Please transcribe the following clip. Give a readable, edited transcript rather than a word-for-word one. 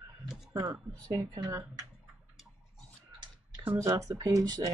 Oh, see, it kind of comes off the page there.